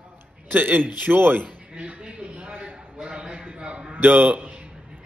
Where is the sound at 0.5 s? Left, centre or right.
Right.